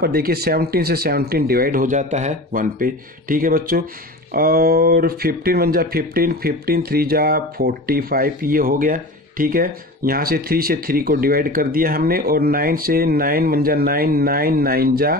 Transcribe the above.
पर देखिए 17 से 17 डिवाइड हो जाता है 1 पे, ठीक है बच्चों। और 15 1 जा 15, 15 3 जा 45, ये हो गया, ठीक है। यहाँ से 3 से 3 को डिवाइड कर दिया हमने, और 9 से 9 1 जा 9, 9 9 जा।